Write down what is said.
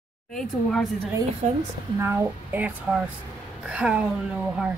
Weet hoe hard het regent? Nou, echt hard. Koude hard.